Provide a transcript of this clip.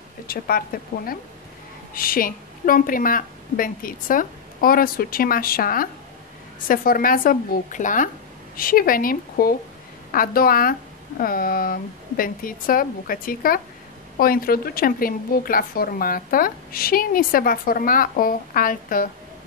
Pe ce parte punem? Și luăm prima bentiță, o răsucim așa, se formează bucla și venim cu a doua bentiță, bucățică, o introducem prin bucla formată și ni se va forma o altă.